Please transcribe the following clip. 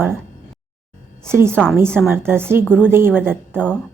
Shri Swami Samarth, Shri Gurudev Datta.